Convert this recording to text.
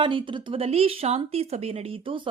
ನೇತೃತ್ವದಲ್ಲಿ ಶಾಂತಿ ಸಭೆ ನಡೆಯಿತು.